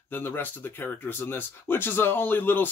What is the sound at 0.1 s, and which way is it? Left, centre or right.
Speech, left.